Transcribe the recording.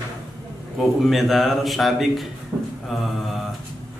को उम्मेदार साबिक।